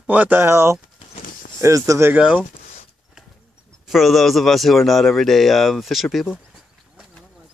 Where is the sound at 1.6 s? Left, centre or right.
Right.